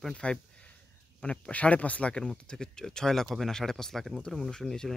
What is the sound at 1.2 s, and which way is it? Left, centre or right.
Speech, left.